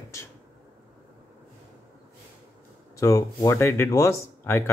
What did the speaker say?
So what I did was I cut